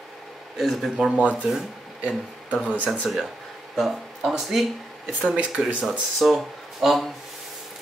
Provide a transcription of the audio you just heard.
It's a bit more modern in terms of the sensor, yeah. But honestly, it still makes good results. So.